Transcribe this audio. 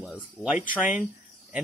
Was Light Train.